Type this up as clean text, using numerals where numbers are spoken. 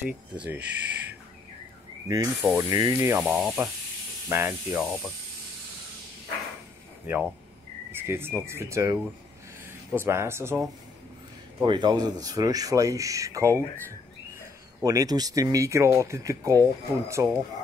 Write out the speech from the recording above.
Es ist 9 vor 9 Uhr am Abend, Montagabend. Ja, was gibt es noch zu erzählen? Das wäre es so. Da wird also das Frischfleisch geholt. Und nicht aus der Migros oder der Coop und so.